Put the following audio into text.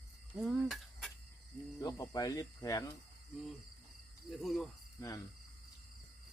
ยกเข้าไปรีบแขน เดี๋ยวพูดอยู่ นั่น